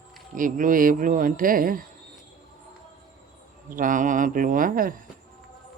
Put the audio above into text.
ఈ బ్లూ ఏ బ్లూ అంటే రామా బ్లూవా?